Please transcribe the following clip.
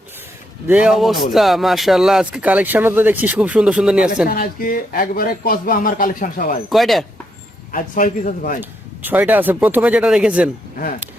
যে অবস্থা মাশাআল্লাহ, আজকে কালেকশনও তো দেখছি খুব সুন্দর সুন্দর নিয়ে আসছেন। কালেকশন আজকে একবারে কসবা আমার কালেকশন সবাই। কয়টা? আজ 6 পিস আছে ভাই। 6টা আছে। প্রথমে যেটা রেখেছেন? হ্যাঁ।